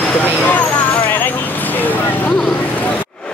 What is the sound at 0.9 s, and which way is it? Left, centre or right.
Vehicle, left.